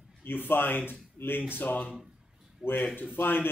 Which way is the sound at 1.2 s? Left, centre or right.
Left.